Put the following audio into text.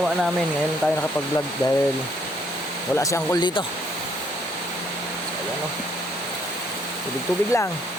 Namin, ngayon tayo nakapag-vlog dahil wala si Uncle dito. So, ayan o. Tubig-tubig lang.